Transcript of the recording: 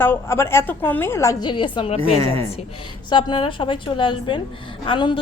তাও আবার এত কমে লাক্সারিয়াস আমরা পেয়ে যাচ্ছি। সো আপনারা সবাই চলে আসবেন, আনন্দ।